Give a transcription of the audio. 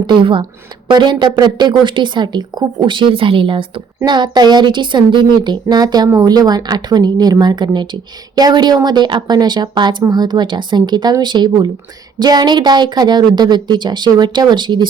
तेव्हा पर्यंत प्रत्येक गोष्टीसाठी खूप उशीर झालेला असतो. ना तयारीची संधी मिळते, ना त्या मौल्यवान आठवणी निर्माण करण्याची. या व्हिडिओमध्ये आपण अशा 5 महत्त्वाच्या संकेतांविषयी बोलू, जे अनेकदा एखाद्या वृद्ध व्यक्तीच्या शेवटच्या वर्षी दिसून.